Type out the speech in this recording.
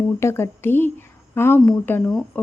మూట కట్టి ఆ మూటను.